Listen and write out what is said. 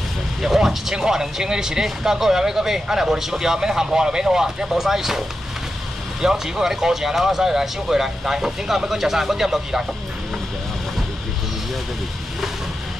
一看1000，看2000的，你是咧？敢阁还欲阁买？啊，若无就收掉，免含换就免换，这无啥意思。了钱阁共你估钱，来我使来收过来，来，恁敢欲阁食啥？阁点落去来。